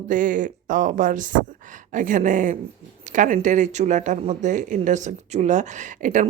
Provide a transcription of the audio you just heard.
মধ্যে, তাও আবার এখানে কারেন্টের এই চুলাটার মধ্যে, ইন্ডাকশন চুলা, এটার।